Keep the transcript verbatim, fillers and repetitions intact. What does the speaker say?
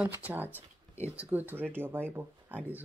To church, it's good to read your Bible and it's.